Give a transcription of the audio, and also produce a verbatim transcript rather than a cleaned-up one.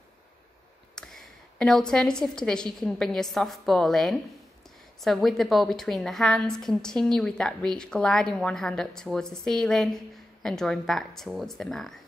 An alternative to this, you can bring your soft ball in. So with the ball between the hands, continue with that reach, gliding one hand up towards the ceiling and drawing back towards the mat.